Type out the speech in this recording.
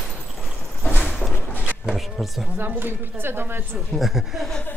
Proszę bardzo. Zamówię pizzę do meczu.